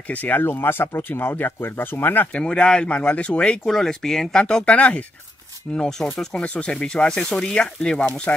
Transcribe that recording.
Que sea lo más aproximado de acuerdo a su manual. Usted mira el manual de su vehículo, les piden tantos octanajes. Nosotros con nuestro servicio de asesoría le vamos a